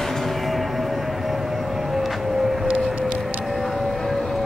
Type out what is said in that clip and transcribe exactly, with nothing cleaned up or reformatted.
(no speech)